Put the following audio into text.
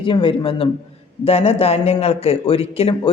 വരുമെന്നും ധനധാന്യങ്ങൾക്ക് ഒരിക്കലും.